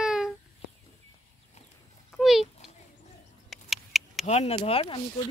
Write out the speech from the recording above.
ধর না, ধর, আমি করি।